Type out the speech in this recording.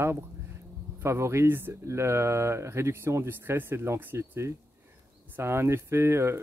L'arbre favorise la réduction du stress et de l'anxiété. Ça a un effet